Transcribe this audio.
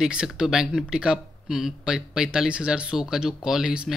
देख सकते हो बैंक निफ्टी का 45,100 का जो कॉल है इसमें।